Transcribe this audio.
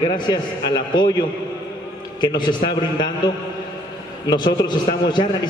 Gracias al apoyo que nos está brindando, nosotros estamos ya realizando.